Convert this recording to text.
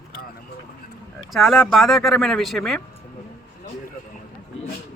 చాలా బాధాకరమైన విషయమే.